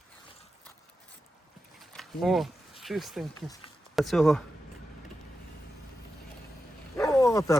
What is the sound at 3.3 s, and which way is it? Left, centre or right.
Speech, centre.